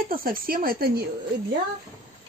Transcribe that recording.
Это совсем это не для.